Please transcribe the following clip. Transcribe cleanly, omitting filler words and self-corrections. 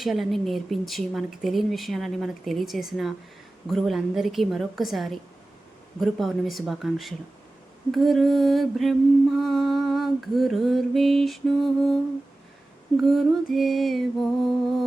విషయాలన్నీ నేర్పించి మనకి తెలియని విషయాలన్నీ మనకు తెలియచేసిన గురువులందరికీ మరొక్కసారి గురు పౌర్ణమి శుభాకాంక్షలు. గురుర్బ్రహ్మా గురుర్విష్ణు గురుదేవో.